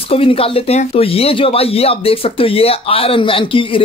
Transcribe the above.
इसको भी निकाल लेते हैं। तो ये जो है भाई ये आप देख सकते हो, ये है आयरन मैन की।